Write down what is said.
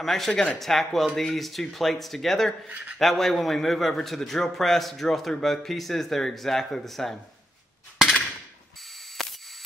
I'm actually going to tack weld these two plates together. That way when we move over to the drill press, drill through both pieces, they're exactly the same.